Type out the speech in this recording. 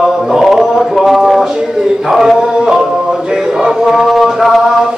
Tov dhuav sib li dhawv, ntshe yuav muab dab.